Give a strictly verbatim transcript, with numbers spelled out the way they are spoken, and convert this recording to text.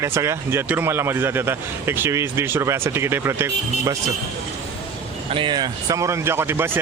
सगळ्या ज्या तिरुमलामध्ये जाते आता एकशे वीस दीडशे रुपये असं तिकीट आहे प्रत्येक बसचं. आणि समोरून ज्या ती बस.